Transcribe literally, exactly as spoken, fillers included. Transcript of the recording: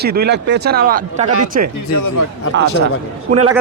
দুই লাখ পেয়েছেন, আবার টাকা দিচ্ছে? জি জি। আচ্ছা, কোন এলাকা?